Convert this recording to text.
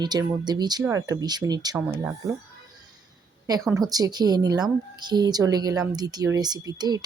মিনিটের মধ্যে ভিজলো, আর একটা 20 মিনিট সময় লাগলো। এখন হচ্ছে খেয়ে নিলাম, খেয়ে চলে গেলাম দ্বিতীয় রেসিপিতে।